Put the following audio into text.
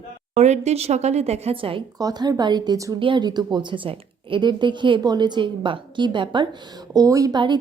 পরের দিন সকালে দেখা যায় কথার বাড়িতে জুনি আর ঋতু পৌঁছে যায়। এদের দেখে বলে যে বাহ, কি ব্যাপার, ওই বাড়ি।